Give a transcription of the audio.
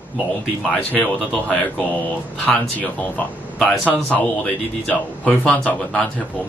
網店買車，我覺得都係一個慳錢嘅方法。但係新手我哋呢啲就去翻就近單車鋪。